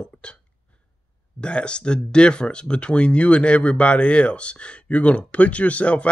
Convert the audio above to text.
That's the difference between you and everybody else. You're going to put yourself